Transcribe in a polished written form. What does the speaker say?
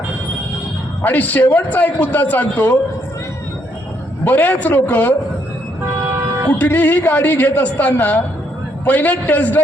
आणि शेवटचा एक मुद्दा सांगतो. बरेच लोक कुठलीही गाडी घेत असताना पहिले टेस्ट.